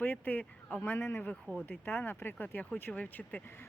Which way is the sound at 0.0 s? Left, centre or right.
Left.